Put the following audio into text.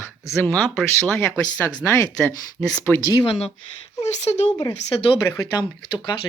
Зима прийшла якось так, знаєте, несподівано. Але все добре, все добре, хоч там хто каже,